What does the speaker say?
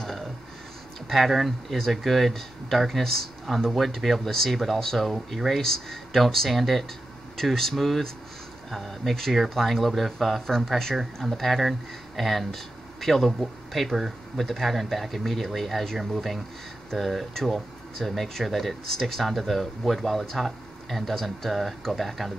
Pattern is a good darkness on the wood to be able to see, but also erase. Don't sand it too smooth. Make sure you're applying a little bit of firm pressure on the pattern, and peel the paper with the pattern back immediately as you're moving the tool to make sure that it sticks onto the wood while it's hot and doesn't go back onto